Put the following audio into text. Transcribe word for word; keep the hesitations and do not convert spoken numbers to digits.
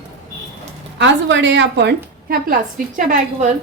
आज वडे आपण ह्या प्लास्टिकच्या बॅगवर.